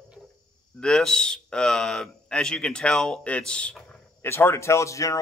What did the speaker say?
This, as you can tell, it's hard to tell it's General.